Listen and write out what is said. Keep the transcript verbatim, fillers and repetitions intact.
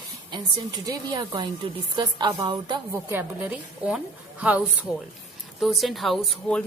And so today we are going to discuss about the vocabulary on household. तो student, household.